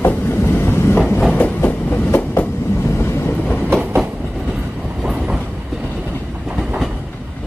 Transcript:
(no speech)